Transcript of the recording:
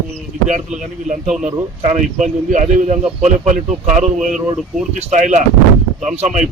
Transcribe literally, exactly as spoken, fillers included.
విద్యార్థులు కానీ వీళ్ళంతా ఉన్నారు. చాలా ఇబ్బంది ఉంది. అదేవిధంగా పోలేపల్లి టు కారూరు పోయే రోడ్డు పూర్తి స్థాయిలో ధ్వంసం.